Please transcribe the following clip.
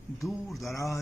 दूर दराज।